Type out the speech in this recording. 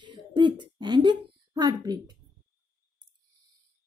Breath and heartbeat.